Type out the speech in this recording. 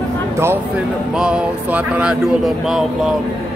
Dolphin Mall. So I thought I'd do a little mall vlog.